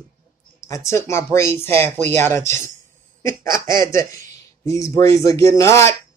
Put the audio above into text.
I took my braids halfway out. I had to, these braids are getting hot.